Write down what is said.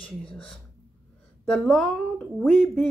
Jesus. The Lord will be.